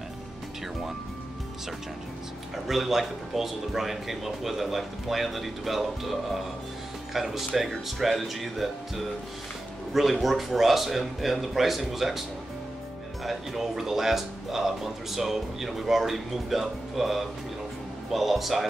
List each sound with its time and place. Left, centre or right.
2.5 s speech: centre
7.2 s speech: centre
13.2 s speech: centre